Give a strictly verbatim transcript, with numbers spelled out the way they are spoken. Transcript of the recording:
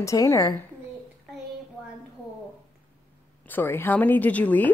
Container. I ate one whole. Sorry, how many did you leave?